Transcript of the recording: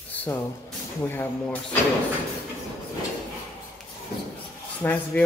So we have more space. It's nice to be